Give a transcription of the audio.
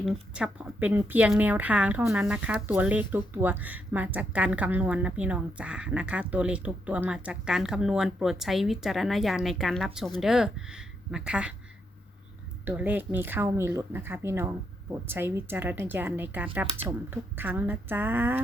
เฉพาะเป็นเพียงแนวทางเท่านั้นนะคะ ตัวเลขทุกตัวมาจากการคำนวณนะพี่น้องจ๋านะคะ ตัวเลขทุกตัวมาจากการคำนวณโปรดใช้วิจารณญาณในการรับชมเด้อ นะคะ ตัวเลขมีเข้ามีหลุดนะคะ พี่น้องโปรดใช้วิจารณญาณในการรับชมทุกครั้งนะจ๊ะ